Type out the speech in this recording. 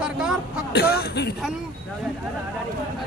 सरकार फक्त धन.